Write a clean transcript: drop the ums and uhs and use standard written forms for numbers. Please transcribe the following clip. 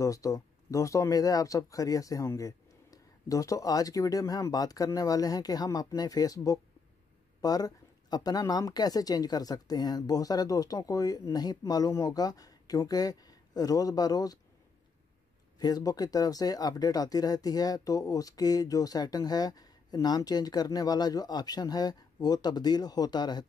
दोस्तों उम्मीद है आप सब खैरियत से होंगे। दोस्तों आज की वीडियो में हम बात करने वाले हैं कि हम अपने फेसबुक पर अपना नाम कैसे चेंज कर सकते हैं। बहुत सारे दोस्तों को नहीं मालूम होगा क्योंकि रोज़ बरोज़ फेसबुक की तरफ से अपडेट आती रहती है, तो उसकी जो सेटिंग है, नाम चेंज करने वाला जो ऑप्शन है वो तब्दील होता रहता।